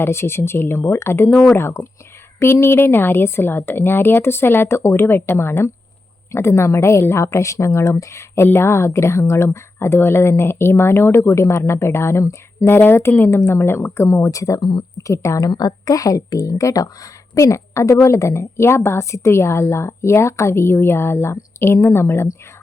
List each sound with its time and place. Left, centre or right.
0.0 s a woman's voice: left
15.5 s a woman's voice: left